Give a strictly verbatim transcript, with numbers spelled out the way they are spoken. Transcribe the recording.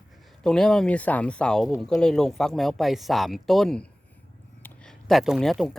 ตรงนี้มันมีสามเสาผมก็เลยลงฟักแมวไปสามต้น แต่ตรงเนี้ยตรง